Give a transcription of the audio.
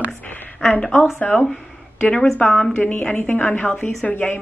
And also, dinner was bomb, didn't eat anything unhealthy, so yay.